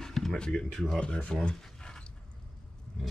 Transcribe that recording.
Might be getting too hot there for him.